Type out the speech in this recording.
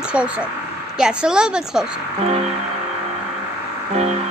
Closer. Yeah, it's a little bit closer.